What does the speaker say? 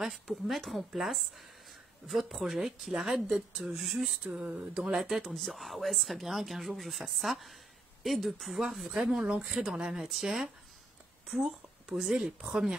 Bref, pour mettre en place votre projet, qu'il arrête d'être juste dans la tête en disant « Ah ouais, ce serait bien qu'un jour je fasse ça », et de pouvoir vraiment l'ancrer dans la matière pour poser les premières.